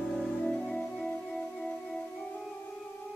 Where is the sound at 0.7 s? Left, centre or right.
Left.